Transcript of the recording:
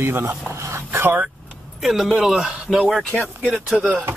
Leaving a cart in the middle of nowhere. Can't get it to the